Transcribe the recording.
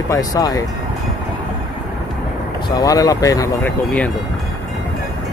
Paisaje. O sea, vale la pena, lo recomiendo.